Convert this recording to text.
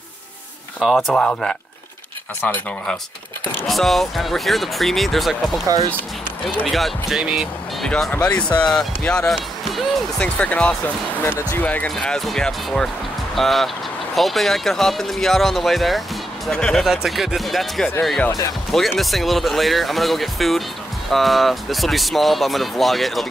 Oh, it's a wild mat. That's not his normal house. So we're here at the pre-meet. There's a couple cars. We got Jamie. We got our buddy's Miata. This thing's freaking awesome. And then the G-Wagon as what we had before. Hoping I can hop in the Miata on the way there. That's good. There you go. We'll get in this thing a little bit later. I'm gonna go get food. This will be small, but I'm gonna vlog it. It'll be